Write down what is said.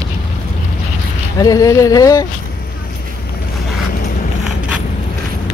अरे रे रे रे।